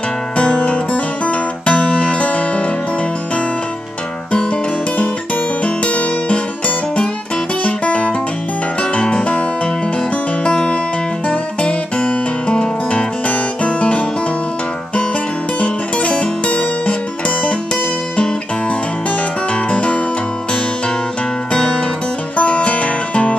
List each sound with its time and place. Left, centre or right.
0.4 s music: left
5.9 s music: left
7.6 s guitar: left
8.9 s music: left
10.4 s music: left
15.6 s music: left
19.7 s music: left
22.4 s music: left